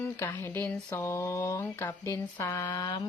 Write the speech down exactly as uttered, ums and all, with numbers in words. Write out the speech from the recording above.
ก็ให้เด่นสองกับเด่นสาม